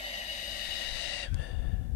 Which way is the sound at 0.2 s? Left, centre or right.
Left.